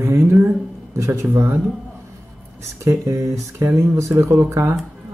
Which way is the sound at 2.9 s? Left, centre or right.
Right.